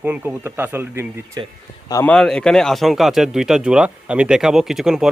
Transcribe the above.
কোন কবুতরটা আসলে ডিম দিচ্ছে। আমার এখানে আশঙ্কা আছে দুইটা জোড়া, আমি দেখাবো কিছুক্ষণ পরে।